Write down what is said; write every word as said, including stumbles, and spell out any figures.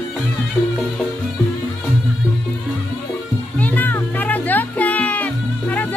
Nino, karo joget. Karo.